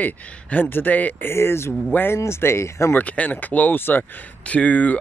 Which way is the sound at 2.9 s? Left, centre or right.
Left.